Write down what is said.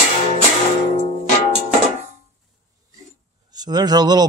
So there's our little